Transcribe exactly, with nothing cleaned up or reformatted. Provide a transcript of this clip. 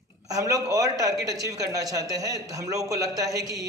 हम लोग और टारगेट अचीव करना चाहते हैं। हम लोगों को लगता है कि।